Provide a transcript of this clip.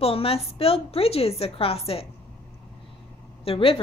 People must build bridges across it. The river.